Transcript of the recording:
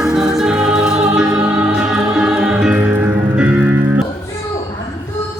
원주 만두.